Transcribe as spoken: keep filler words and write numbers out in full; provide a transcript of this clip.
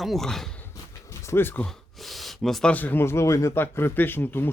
Муха. Слизько. На старших, можливо, і не так критично, тому.